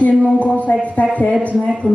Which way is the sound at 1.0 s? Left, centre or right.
Left.